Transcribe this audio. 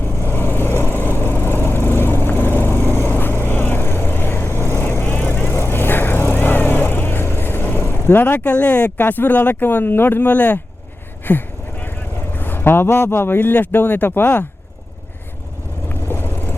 ಲಡಾಖಲ್ಲಿ ಕಾಶ್ಮೀರ ಲಡಾಖ್ ಒಂದು ನೋಡಿದ ಮೇಲೆ ಅಬಾ ಬಾಬಾ, ಇಲ್ಲಿ ಎಷ್ಟು ಡೌನ್ ಐತಪ್ಪ.